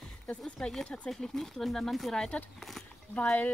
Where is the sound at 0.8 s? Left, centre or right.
Left.